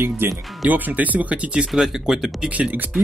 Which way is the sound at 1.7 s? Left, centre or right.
Centre.